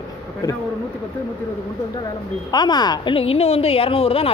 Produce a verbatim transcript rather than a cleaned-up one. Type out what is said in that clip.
அப்ப என்ன ஒரு நூற்றி பத்து நூற்றி இருபது கொண்டு வந்தால் வேலை முடியுது. ஆமாம், இன்னும் இன்னும் வந்து இரநூறு தான்.